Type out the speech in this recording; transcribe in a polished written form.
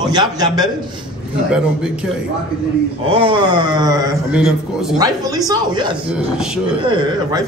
Oh, y'all betting? He bet on Big K. Oh, I mean, of course. Rightfully so, yes. Yeah, he should. Yeah, rightfully.